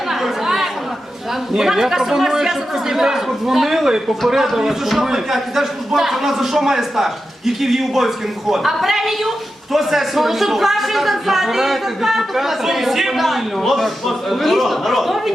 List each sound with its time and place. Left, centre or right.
0.1 s chatter: centre
1.5 s a man's voice: centre